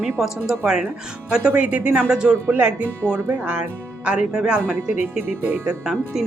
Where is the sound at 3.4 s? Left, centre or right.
Right.